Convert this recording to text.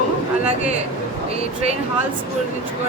అలాగే ఈ train halls గురించి కూడా.